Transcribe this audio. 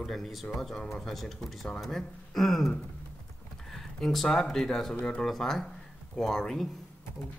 တဲ့နည်းဆိုတော့ကျွန်တော်တို့ function တစ်ခုတည်ဆောက်လိုက်မယ်။ Insert data ဆိုပြီးတော့ dollar sign query။